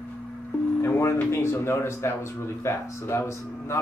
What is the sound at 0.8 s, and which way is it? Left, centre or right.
A man's voice, left.